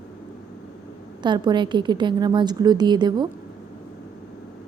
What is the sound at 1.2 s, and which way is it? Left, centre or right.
A woman's voice, centre.